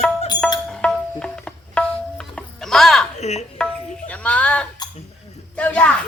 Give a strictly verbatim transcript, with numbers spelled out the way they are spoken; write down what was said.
அம்மா, அம்மா. தேவடியா.